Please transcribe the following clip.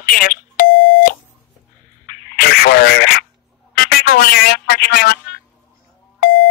3-4 area. 341 area, 1421.